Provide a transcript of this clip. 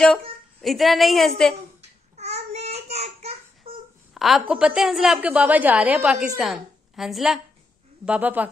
इतना नहीं हंसते। आपको पता है हंसला, आपके बाबा जा रहे हैं पाकिस्तान। हंसला बाबा।